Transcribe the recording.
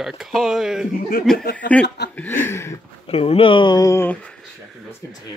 Got cut. I don't know. Checking those containers.